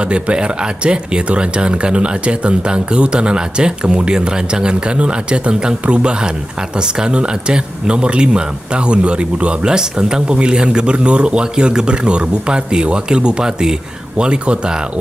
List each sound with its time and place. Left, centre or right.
0.0 s speech: right